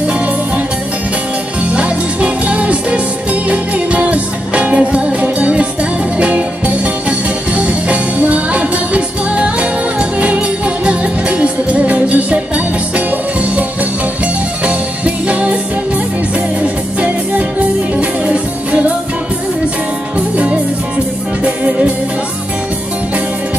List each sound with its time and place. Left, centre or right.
1.6 s music: right
14.2 s music: right
16.6 s music: right
20.2 s music: right